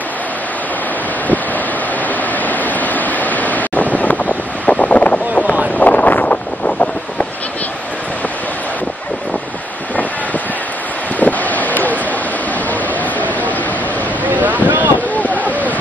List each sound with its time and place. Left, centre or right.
2.4 s wind: left
5.8 s wind noise: left
11.1 s wind: left
14.2 s boat: right
15.1 s a sound: left